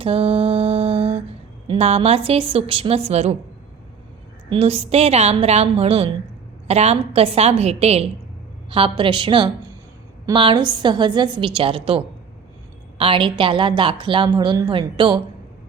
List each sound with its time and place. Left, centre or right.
0.0 s mantra: right
1.6 s a woman's voice: right
4.4 s a woman's voice: right